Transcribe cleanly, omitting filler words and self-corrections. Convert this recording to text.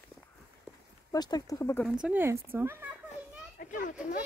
Bo aż tak to chyba gorąco nie jest, co? A czemu ty masz?